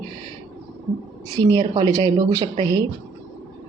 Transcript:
Senior college आहे, बघू शकता हे.